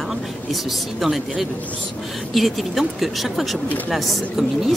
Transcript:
Et ceci dans l'intérêt de tous. Il est évident que chaque fois que je me déplace comme ministre,